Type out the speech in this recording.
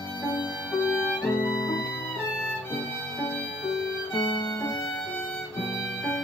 (no speech)